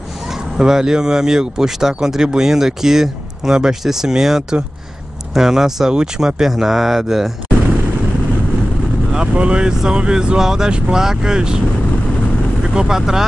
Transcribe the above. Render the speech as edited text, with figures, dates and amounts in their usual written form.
Valeu, meu amigo, por estar contribuindo aqui no abastecimento na nossa última pernada. A poluição visual das placas ficou para trás.